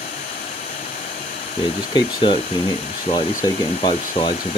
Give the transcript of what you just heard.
Yeah, just keep circling it slightly so you're getting both sides of